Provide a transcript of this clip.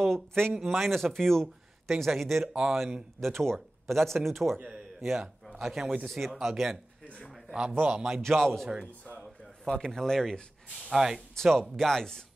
Thing minus a few things that he did on the tour. But that's the new tour. Yeah. I can't wait to see it again. Bro, my jaw was hurting. Okay. Fucking hilarious. All right, so guys.